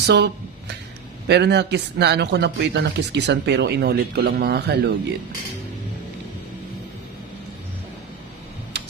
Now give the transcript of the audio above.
So, pero na ano ko na po ito, nakiskisan, pero inulit ko lang mga kalugit.